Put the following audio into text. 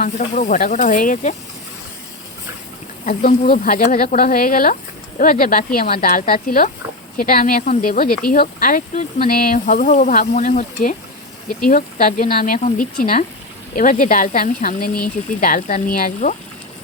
মাংসটা পুরো ঘটা ঘটা হয়ে গেছে, একদম পুরো ভাজা ভাজা করা হয়ে গেল। এবার যে বাকি আমার ডালটা ছিল সেটা আমি এখন দেবো। যেটি হোক আর একটু মানে হবে হব ভাব মনে হচ্ছে, যেটি হোক তার জন্য আমি এখন দিচ্ছি না। এবার যে ডালটা আমি সামনে নিয়ে এসেছি ডালটা নিয়ে আসবো।